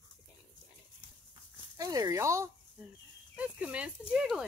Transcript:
I can't even stand it. Hey there, y'all. Let's commence the jiggling.